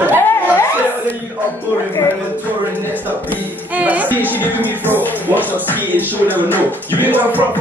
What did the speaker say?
Say all of you are boring, man, we're touring next up beat. I see she giving me throat. Once I'm skiing, she will never know. You been going front.